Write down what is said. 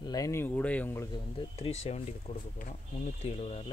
Lining கூட உங்களுக்கு வந்து 370க்கு கொடுக்க போகிறோம். 370 ரூபாயில்.